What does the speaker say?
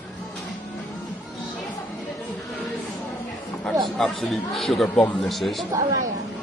Absolute sugar bomb this is.